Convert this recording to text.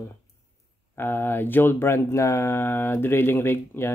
Joel brand na drilling rig. Yan.